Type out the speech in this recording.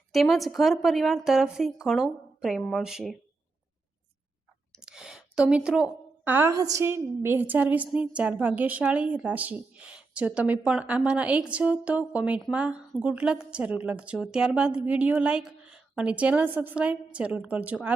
તેમજ ઘર પરિવાર તરફથી ઘણો પ્રેમ મળશે. તો મિત્રો, આ છે 2020ની ચાર ભાગ્યશાળી રાશિ. જો તમે પણ આમાંના એક છો તો કોમેન્ટમાં ગુડ લક જરૂર લખજો. ત્યારબાદ વીડિયો લાઇક અને ચેનલ સબસ્ક્રાઈબ જરૂર કરજો.